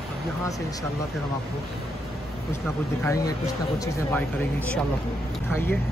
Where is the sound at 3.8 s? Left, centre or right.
Centre.